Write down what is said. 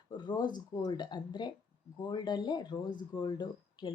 Rose gold ಅಂದರೆ ಗೋಲ್ಡಲ್ಲೇ rose gold.